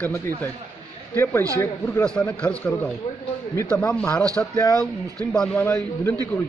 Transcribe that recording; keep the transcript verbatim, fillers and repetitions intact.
करण्यात येत आहेत. ते पैसे पूरग्रस्तांना खर्च करत आहोत. मी तमाम महाराष्ट्रातल्या मुस्लिम बांधवांना विनंती करू.